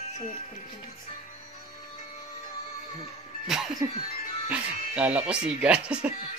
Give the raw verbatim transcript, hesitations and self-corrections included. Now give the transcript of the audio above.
Kala ko siga.